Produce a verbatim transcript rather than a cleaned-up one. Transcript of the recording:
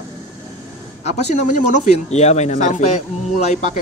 Apa sih namanya, monofin? Iya, mainan Sampai mulai pakai.